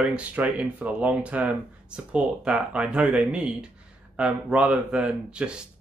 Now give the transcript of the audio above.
Going straight in for the long-term support that I know they need, rather than just